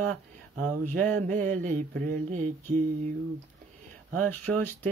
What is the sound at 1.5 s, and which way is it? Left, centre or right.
Speech, right.